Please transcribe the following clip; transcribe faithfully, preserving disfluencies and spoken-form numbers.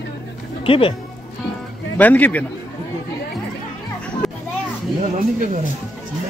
के बे बहन के ना।